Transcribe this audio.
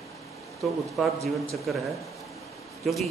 तो उत्पाद जीवन चक्र है, क्योंकि।